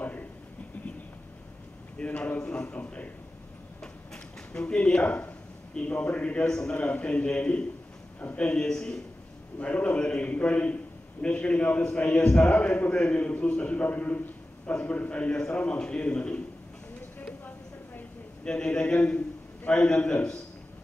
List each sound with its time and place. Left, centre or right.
2.0 s a man's voice: left
4.5 s a man's voice: centre
9.6 s a man's voice: left
17.2 s a sound: left
18.4 s a man's voice: centre